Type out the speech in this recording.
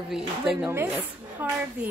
They know me as Harvey.